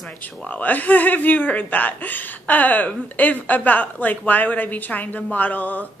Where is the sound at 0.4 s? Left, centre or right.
Left.